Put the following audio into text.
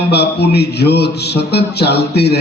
બાપુની જ્યોત સતત ચાલતી રહે.